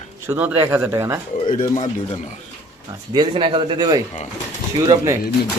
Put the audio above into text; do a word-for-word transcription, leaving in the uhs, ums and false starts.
শুধুমাত্র এক হাজার টাকা না? এটা মা দুইটা না। আচ্ছা, দিয়ে দিচ্ছেন এক হাজার টাকা ভাই? হ্যাঁ। শিওর আপনি? এমনি।